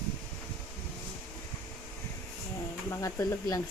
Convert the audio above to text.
Ayan, mga tulog lang.